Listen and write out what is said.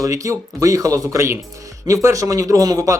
Чоловіків виїхало з України. Ні в першому, ні в другому випадку.